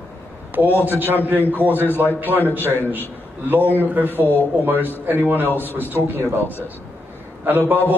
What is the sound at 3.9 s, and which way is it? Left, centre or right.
Speech, right.